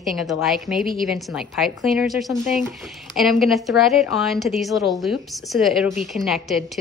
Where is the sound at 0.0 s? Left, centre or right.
Centre.